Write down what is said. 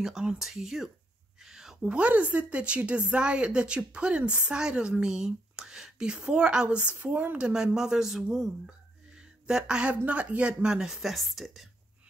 Unto you? What is it that you desire, that you put inside of me before I was formed in my mother's womb, that I have not yet manifested?